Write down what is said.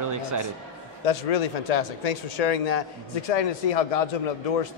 Really excited. That's really fantastic. Thanks for sharing that. It's exciting to see how God's opened up doors.